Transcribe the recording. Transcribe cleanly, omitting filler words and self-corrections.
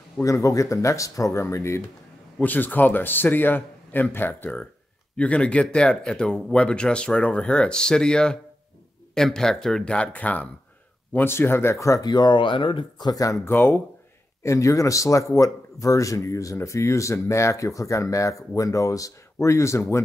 We're going to go get the next program we need, which is called the Cydia Impactor. You're going to get that at the web address right over here at cydiaimpactor.com. Once you have that correct URL entered, click on Go, and you're going to select what version you're using. If you're using Mac, you'll click on Mac, Windows. We're using